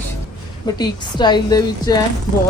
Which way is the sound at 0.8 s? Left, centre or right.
Centre.